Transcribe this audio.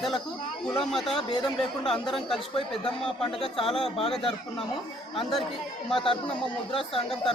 ప్రజలకు కుల మత భేదం లేకుండా అందరం కలిసిపోయి పెద్దమ్మ పండుగ చాలా బాగా జరుపుకున్నాము. అందరికీ మా తరఫున, మా ముద్రా సంఘం.